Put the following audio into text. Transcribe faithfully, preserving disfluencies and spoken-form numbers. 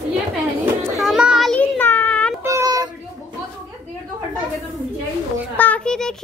ये पहनी हमारी नान पे बहुत हो गया, डेढ़ दो घंटे हो गए तो बाकी देखिए।